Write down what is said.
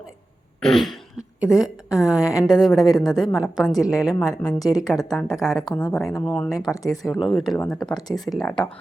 ഇത് എന്റേത് ഇവിടെ വരുന്നത് മലപ്പുറം ജില്ലയിൽ മഞ്ചേരിക്കടുത്താണ് കേട്ടോ കാരക്കുന്ന് പറയുന്നത്. നമ്മൾ ഓൺലൈൻ പർച്ചേസേ ഉള്ളൂ, വീട്ടിൽ വന്നിട്ട് പർച്ചേസ് ഇല്ല കേട്ടോ.